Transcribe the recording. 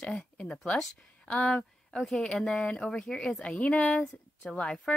In the plush. Okay, and then over here is Aina, July 1st.